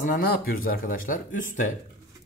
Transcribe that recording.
Ne yapıyoruz arkadaşlar? Üste.